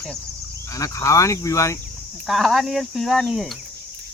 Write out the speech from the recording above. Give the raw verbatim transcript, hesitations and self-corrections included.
અને ખાવાની કે પીવાની? ખાવાની એ, પીવાની એ.